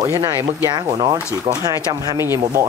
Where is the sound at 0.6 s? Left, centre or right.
Right.